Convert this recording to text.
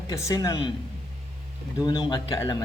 Kasi ng dunong at kaalaman.